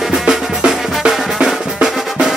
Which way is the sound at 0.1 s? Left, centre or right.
Centre.